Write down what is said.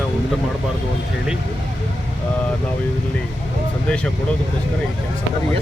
ಉಂಟು ಮಾಡಬಾರ್ದು ಅಂತ ಹೇಳಿ ನಾವು ಇದರಲ್ಲಿ ಒಂದು ಸಂದೇಶ ಕೊಡೋದಕ್ಕೋಸ್ಕರ ಈ ಕೆಲಸ.